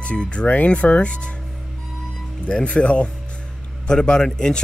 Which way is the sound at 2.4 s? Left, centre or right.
Left.